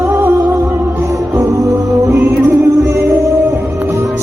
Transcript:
우리 둘의.